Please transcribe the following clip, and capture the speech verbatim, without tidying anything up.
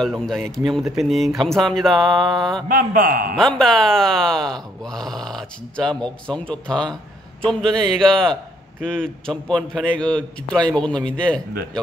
농장의 김영훈 대표님 감사합니다. 맘바. 맘바. 와, 진짜 먹성 좋다. 좀 전에 얘가 그 전번 편에 그 귀뚜라미 먹은 놈인데. 네.